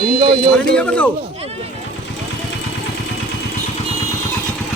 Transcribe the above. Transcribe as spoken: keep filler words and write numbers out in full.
ঘরে নিয়ে যাবে তো?